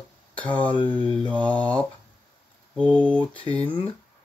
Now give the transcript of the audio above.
Kalab Botin.